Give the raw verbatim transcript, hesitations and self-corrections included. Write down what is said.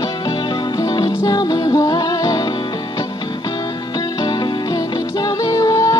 Can you tell me why? Can you tell me why?